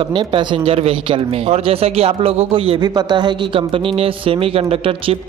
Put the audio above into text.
अपने passenger vehicle में। और जैसा कि आप लोगों को ये भी पता है कि कंपनी ने सेमीकंडक्टर चिप।